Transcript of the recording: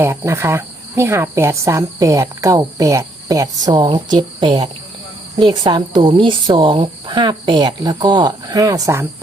8 นะคะ มี58 38 98 82 78 เลข 3 ตัวมี258 แล้วก็538